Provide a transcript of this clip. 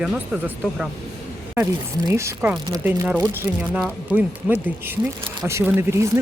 90 за 100 грам. Навіть знижка на день народження на бинт медичний, а ще вони в різних.